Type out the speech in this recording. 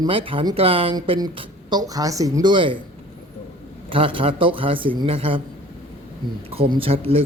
ไหมฐานกลางเป็นโต๊ะขาสิงด้วย ขาโต๊ะขาสิงนะครับ คมชัดลึก